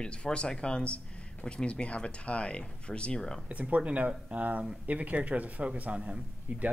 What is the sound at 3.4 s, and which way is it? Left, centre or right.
A man's voice, right.